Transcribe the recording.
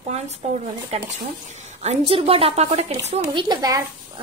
Bonds powder வந்துட்டு கிடச்சிரும். 5 ரூபாய் டப்பா கூட கிடைச்சிரும். உங்கள் வீட்டில் வேற.